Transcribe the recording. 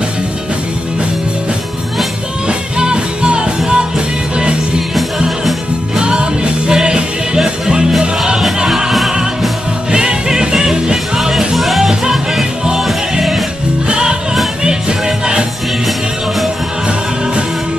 I'm going up, up, up to be with Jesus. I'll be changed in the twinkle of an eye. If he lifts me from this world happy morning, I'm gonna meet you in that city.